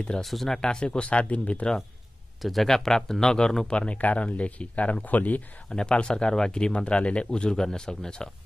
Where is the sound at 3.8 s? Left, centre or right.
Left.